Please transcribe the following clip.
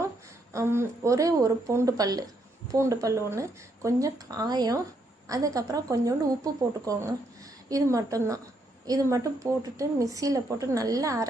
ஒரே ஒரு பூண்டு பல் ஒன்று, கொஞ்சம் காயம், அதுக்கப்புறம் கொஞ்சோண்டு உப்பு போட்டுக்கோங்க. இது மட்டும்தான். இது மட்டும் போட்டுட்டு மிக்சியில் போட்டு நல்லா.